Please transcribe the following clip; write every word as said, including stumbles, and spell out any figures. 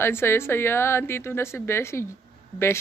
Ang saya-saya. Andito na si Beshi. Beshi.